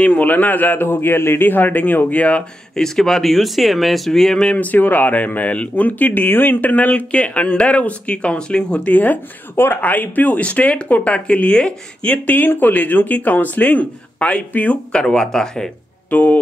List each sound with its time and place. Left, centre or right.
0.0 s speech: left
2.7 s speech: centre
4.6 s speech: left; by 15.7 s centre
16.1 s speech: left